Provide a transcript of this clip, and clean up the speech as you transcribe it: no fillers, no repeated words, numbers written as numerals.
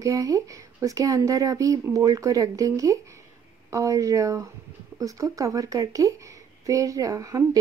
गया है, उसके अंदर अभी मोल्ड को रख देंगे और उसको कवर करके फिर हम।